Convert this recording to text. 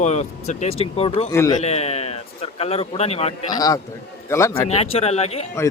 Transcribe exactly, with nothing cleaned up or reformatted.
Sir, tasting powder, ಆಮೇಲೆ sir colour ಕೂಡ ನೀವು ಹಾಕ್ತೇನೆ. ಆಗ್ತದೆ ಎಲ್ಲ. ನ್ಯಾಚುರಲ್ ಆಗಿ.